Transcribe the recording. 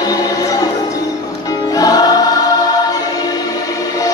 He's our Redeemer.